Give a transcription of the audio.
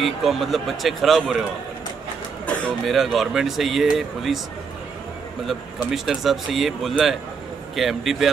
को मतलब बच्चे ख़राब हो रहे हैं वहाँ पर। तो मेरा गवर्नमेंट से ये पुलिस मतलब कमिश्नर साहब से ये बोलना है कि एमडी पे।